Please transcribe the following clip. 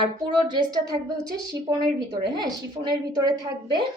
আর পুরো ড্রেসটা থাকবে হচ্ছে শিফনের ভিতরে। হ্যাঁ, শিফনের ভিতরে থাকবে।